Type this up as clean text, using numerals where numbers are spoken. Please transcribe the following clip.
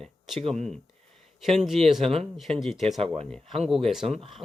지금 현지에서는 현지 대사관이, 한국에서는